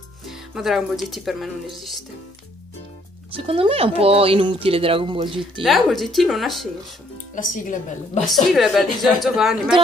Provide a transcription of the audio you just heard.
Ma Dragon Ball GT per me non esiste. Secondo me è un po' inutile Dragon Ball GT. Dragon Ball GT non ha senso. La sigla è bella. La sigla è bella di Giorgio Vanni, ma